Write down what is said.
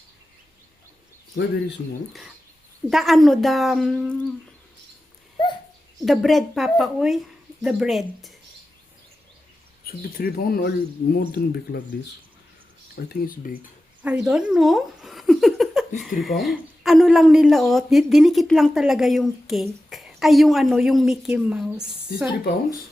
Why very small? The ano, the bread, Papa, oy. The bread. Should be 3 pound or more than big like this. I think it's big. I don't know. This 3 pound? Ano lang nila, oh, dinikit lang talaga yung cake. Ay, yung ano, yung Mickey Mouse. This 3 pounds?